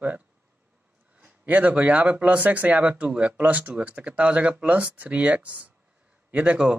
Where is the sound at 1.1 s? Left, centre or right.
Right.